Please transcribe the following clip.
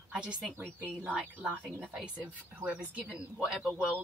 I just think we'd be like laughing in the face of whoever's given whatever world.